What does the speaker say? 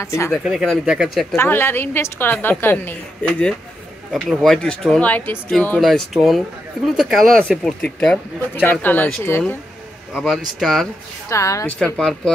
এই যে দেখেন, এখানে আমি দেখাচ্ছি একটা, তাহলে আর ইনভেস্ট করার দরকার নেই। এই যে আপনার হোয়াইট স্টোন, তিন কোনা স্টোন, এগুলো তো কালার আছে প্রত্যেকটার, চার কোনা স্টোন, আবার star, star purple.